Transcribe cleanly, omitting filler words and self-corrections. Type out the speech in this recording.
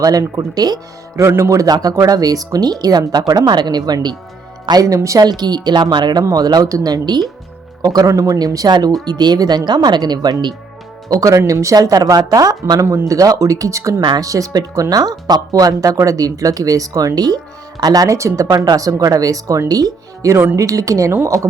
కావాలనుకుంటే 2-3 దాకా కూడా వేసుకుని ఇదంతా కూడా మరగనివ్వండి. 5 నిమిషాలకి ఇలా మరగడం మొదలవుతుందండి. ఒక 2-3 నిమిషాలు ఇదే విధంగా మరగనివ్వండి. ఒక 2 నిమిషాల తర్వాత మనం ముందుగా ఉడికించుకుని మ్యాష్ చేసి పెట్టుకున్న పప్పు అంతా కూడా దీంట్లోకి వేసుకోండి. అలానే చింతపండు రసం కూడా వేసుకోండి. ఈ రెండిట్లకి నేను ఒక